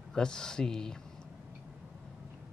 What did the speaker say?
Let's see.